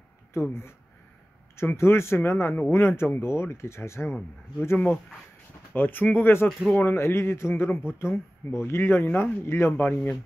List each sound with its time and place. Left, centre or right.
0.3 s speech: left
5.8 s speech: left
8.8 s speech: left